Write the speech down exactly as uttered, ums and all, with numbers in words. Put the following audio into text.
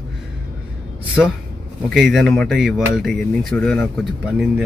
So okay, ఇదన్నమాట ఇవాళ earnings video. నాకు కొంచెం పని ఉంది.